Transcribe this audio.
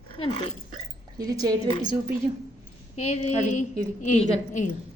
అంతే. ఇది చేతి పెట్టి చూపియ్యు. ఏది? అది, ఇది తీగని. ఇగో.